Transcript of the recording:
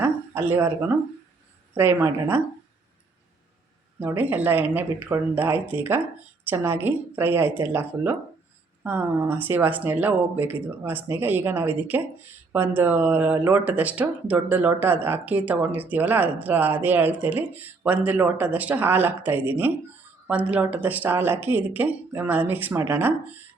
ಅಲ್ಲಿವರೆಗೂ ಫ್ರೈ ಮಾಡೋಣ. ನೋಡಿ, ಎಲ್ಲ ಎಣ್ಣೆ ಬಿಟ್ಕೊಂಡು ಆಯ್ತು. ಈಗ ಚೆನ್ನಾಗಿ ಫ್ರೈ ಆಯ್ತು ಎಲ್ಲ ಫುಲ್ಲು. ಹಸಿ ವಾಸನೆ ಎಲ್ಲ ಹೋಗ್ಬೇಕಿದು ವಾಸನೆಗೆ. ಈಗ ನಾವು ಇದಕ್ಕೆ ಒಂದು ಲೋಟದಷ್ಟು, ದೊಡ್ಡ ಲೋಟ ಅಕ್ಕಿ ತೊಗೊಂಡಿರ್ತೀವಲ್ಲ, ಅದೇ ಅಳತೆಯಲ್ಲಿ ಒಂದು ಲೋಟದಷ್ಟು ಹಾಲು ಹಾಕ್ತಾಯಿದ್ದೀನಿ. ಒಂದು ಲೋಟದಷ್ಟು ಹಾಲು ಹಾಕಿ ಇದಕ್ಕೆ ಮಿಕ್ಸ್ ಮಾಡೋಣ.